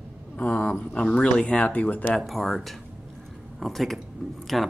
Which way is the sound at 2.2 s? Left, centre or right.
Centre.